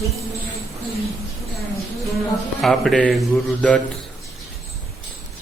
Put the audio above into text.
આપણે ગુરુદત્ત.